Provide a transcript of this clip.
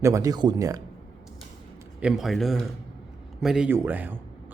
ในวันที่คุณเนี่ย employer ไม่ได้อยู่แล้ว